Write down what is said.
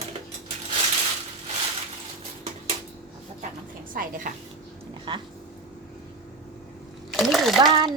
เราก็ตักน้ำแข็งใส่เลยค่ะนี่นะคะ อันนี้อยู่บ้าน